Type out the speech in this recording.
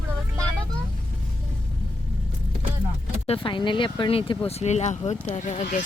तर फायनली आपण इथे पोचलेलो आहोत. तर गेस्ट.